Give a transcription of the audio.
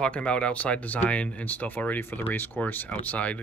Talking about outside design and stuff already for the race course outside.